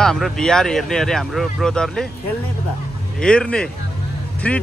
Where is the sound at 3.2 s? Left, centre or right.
Centre.